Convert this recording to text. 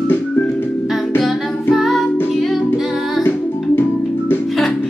I'm gonna rock you now.